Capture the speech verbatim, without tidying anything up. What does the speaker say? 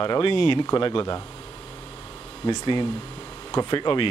Ali njih niko ne gleda. Mislim, kofe, ovi.